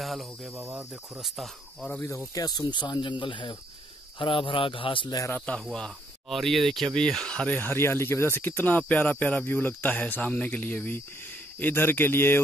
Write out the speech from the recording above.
हाल हो गए बाबा। और देखो रास्ता, और अभी देखो क्या सुनसान जंगल है, हरा भरा घास लहराता हुआ। और ये देखिए अभी हरे हरियाली की वजह से कितना प्यारा प्यारा व्यू लगता है सामने के लिए भी, इधर के लिए।